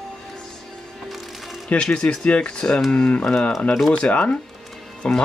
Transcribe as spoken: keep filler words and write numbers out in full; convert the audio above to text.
Hier schließe ich es direkt ähm, an der, an der Dose an, vom